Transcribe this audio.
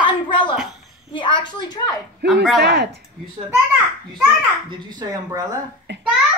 Umbrella. He actually tried. Who is that? You said, did you say umbrella?